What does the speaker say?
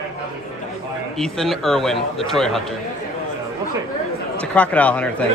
Ethan Irwin, the toy hunter. It's a crocodile hunter thing.